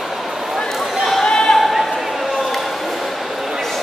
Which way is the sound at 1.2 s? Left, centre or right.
Left.